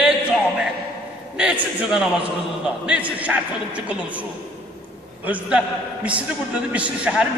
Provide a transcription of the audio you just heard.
Cami. Ne üçün cümə namazı qılırlar? Ne üçün şərt olub ki, qılınsın? Özü də Misri buradadır, Misri şəhəri.